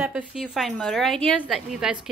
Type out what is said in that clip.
Up a few fine motor ideas that you guys could